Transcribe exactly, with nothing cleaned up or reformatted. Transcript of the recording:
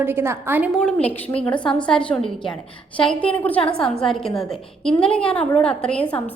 ിരിക്കുന്ന അനുമോളും ലക്ഷ്മിയും കൂടെ സംസാരിച്ചുകൊണ്ടിരിക്കുകയാണ്. ശൈത്യനെ കുറിച്ചാണ് സംസാരിക്കുന്നത്. ഇന്നലെ ഞാൻ അവളോട് അത്രയും സംസാ.